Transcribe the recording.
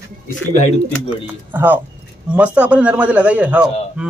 इसकी भी हाइट उतनी बड़ी है। हाँ, मस्त अपने नर्मदे लगाई है। हाँ।